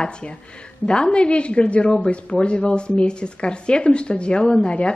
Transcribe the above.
Данная вещь гардероба использовалась вместе с корсетом, что делало наряд